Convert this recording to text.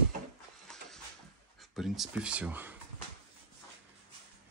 В принципе, все.